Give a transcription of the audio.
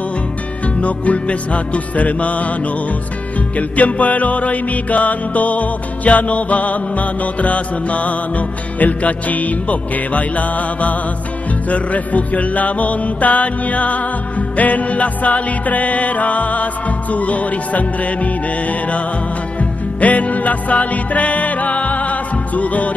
No culpes a tus hermanos, que el tiempo, el oro y mi canto ya no van mano tras mano. El cachimbo que bailabas se refugió en la montaña, en las salitreras, sudor y sangre minera. En las salitreras, sudor.